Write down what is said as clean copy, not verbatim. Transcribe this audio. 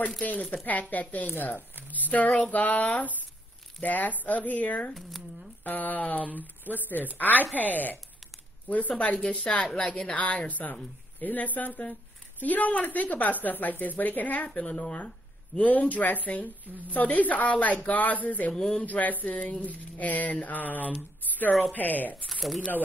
Important thing is to pack that thing up. Sterile gauze, that's up here. What's this? iPad. What if somebody gets shot like in the eye or something? Isn't that something? So you don't want to think about stuff like this, but it can happen, Lenore. Womb dressing. So these are all like gauzes and womb dressings and sterile pads. So we know.